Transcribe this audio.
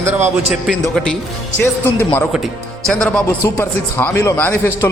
చంద్రబాబు చెప్పింది ఒకటి, చేస్తుంది మరొకటి. చంద్రబాబు సూపర్ 6 హామీలో మేనిఫెస్టోలో.